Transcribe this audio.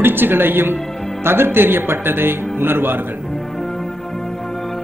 முடிச்சுகளையும் தகர்த்தெறியப்பட்டதை உணர்வார்கள்.